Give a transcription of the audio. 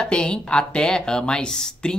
Tem até mais 30